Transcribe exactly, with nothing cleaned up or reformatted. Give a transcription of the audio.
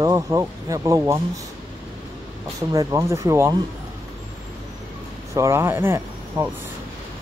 Oh, look, get blue ones. Got some red ones if you want. It's alright, isn't it? What's